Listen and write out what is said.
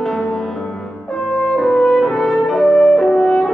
(no speech)